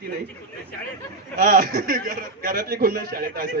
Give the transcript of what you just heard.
नाही. हा, घरातली खुन्नस शाळेत असायची.